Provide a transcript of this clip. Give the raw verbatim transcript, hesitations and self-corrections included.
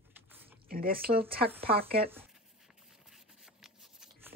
In this little tuck pocket.